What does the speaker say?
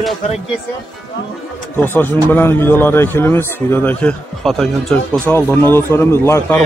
Do'stlar, shuning bilan videolarga kelamiz. Videodagi xato kamchilik bo'lsa, oldindan do'stlarimiz layklar.